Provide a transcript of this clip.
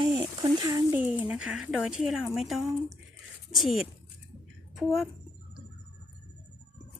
ค่อนข้างดีนะคะ โดยที่เราไม่ต้อง ฉีด พวก